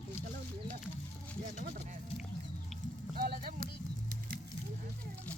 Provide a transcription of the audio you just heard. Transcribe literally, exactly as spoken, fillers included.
என்ன பண்றது? அவ்வளோதான் முடியும்.